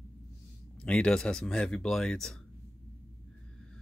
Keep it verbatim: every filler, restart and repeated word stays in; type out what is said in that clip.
And he does have some heavy blades.